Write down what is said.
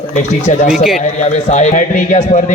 लेगस्टिकच्या जास्त विकेट. बाहेर यावेळेस आहे. हॅट्रिक या स्पर्धेत.